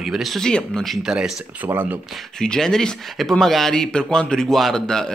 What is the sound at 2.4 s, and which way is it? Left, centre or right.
Speech, centre.